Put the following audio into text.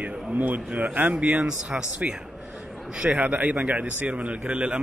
Mood ambience خاص فيها. والشيء هذا أيضا قاعد يصير من الجريل.